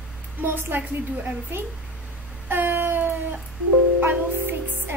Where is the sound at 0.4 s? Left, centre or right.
Right.